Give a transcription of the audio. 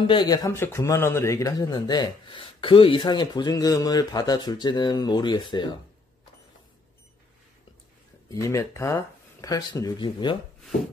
300에 39만원으로 얘기를 하셨는데 그 이상의 보증금을 받아줄지는 모르겠어요. 2m 86이고요.